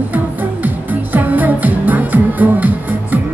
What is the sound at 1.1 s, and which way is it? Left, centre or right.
Music, right.